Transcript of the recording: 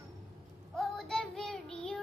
और उधर वीडियो।